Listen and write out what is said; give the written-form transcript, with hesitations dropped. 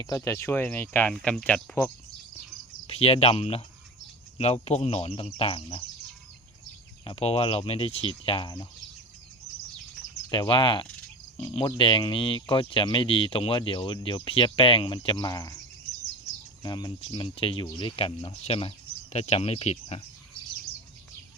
ก็จะช่วยในการกำจัดพวก เพลี้ยดำเนาะ แล้วพวกหนอนต่างๆนะ เพราะว่าเราไม่ได้ฉีดยาเนาะ แต่ว่า มดแดงนี้ก็จะไม่ดีตรงว่าเดี๋ยวเพลี้ยแป้งมันจะมานะมันจะอยู่ด้วยกันเนาะใช่ไหมถ้าจำไม่ผิดนะ